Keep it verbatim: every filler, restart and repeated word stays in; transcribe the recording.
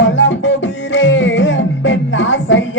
புலம்புகிறேன் பெண் ஆசை.